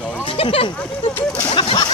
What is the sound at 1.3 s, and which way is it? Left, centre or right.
Speech, left.